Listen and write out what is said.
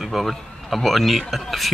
Be bothered. I bought a few.